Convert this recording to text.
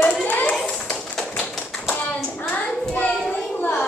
Goodness and unfailing love.